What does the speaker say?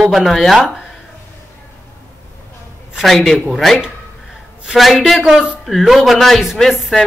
बनाया फ्राइडे को, right. Friday को लो बना इसमें।